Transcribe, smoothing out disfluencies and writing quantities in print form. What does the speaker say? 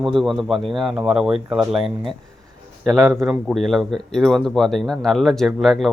முதுகு வந்து பார்த்திங்கன்னா அந்த வர ஒயிட் கலர் லைனுங்க. எல்லோரும் விரும்பக்கூடிய அளவுக்கு. இது வந்து பார்த்திங்கன்னா நல்ல ஜெட் பிளாக்கில்.